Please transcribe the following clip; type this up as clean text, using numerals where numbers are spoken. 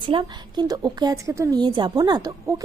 কিন্তু ওকে আজকে তো নিয়ে যাব না, তো ওকে।